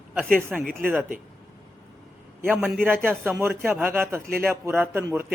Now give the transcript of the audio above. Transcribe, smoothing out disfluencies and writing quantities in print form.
असे सांगितले जाते. या मंदिराच्या समोरच्या भागात असलेल्या पुरातन मूर्त्या.